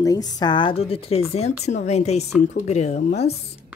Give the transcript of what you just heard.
Condensado de 395 gramas.